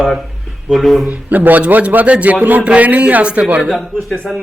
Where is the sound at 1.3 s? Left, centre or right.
Right.